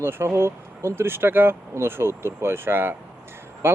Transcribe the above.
সহ 29 টাকা 69 পয়সা।